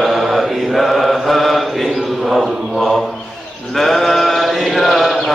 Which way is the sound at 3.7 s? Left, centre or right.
Centre.